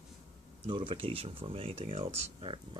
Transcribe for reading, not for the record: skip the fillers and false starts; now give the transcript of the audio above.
notification from anything else. All right.